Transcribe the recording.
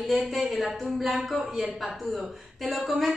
El atún blanco y el patudo. Te lo comento.